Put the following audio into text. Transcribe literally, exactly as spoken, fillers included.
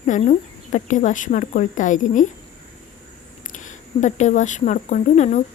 ನಾನು ಬಟ್ಟೆ ವಾಶ್ ಮಾಡ್ಕೊಳ್ತಾ ಇದ್ದೀನಿ. ಬಟ್ಟೆ ವಾಶ್ ಮಾಡಿಕೊಂಡು ನಾನು.